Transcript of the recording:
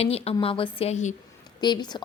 आणि अमावस्या ही 23.